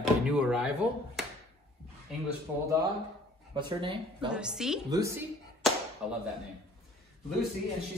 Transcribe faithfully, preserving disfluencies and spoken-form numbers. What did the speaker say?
My new arrival, English Bulldog. What's her name? Bella? Lucy. Lucy? I love that name. Lucy, and she's